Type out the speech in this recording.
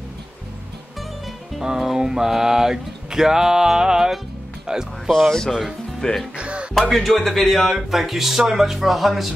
Oh my god. That is fucked. So thick. Hope you enjoyed the video. Thank you so much for 100